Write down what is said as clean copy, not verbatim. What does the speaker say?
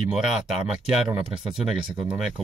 Morata a macchiare una prestazione che secondo me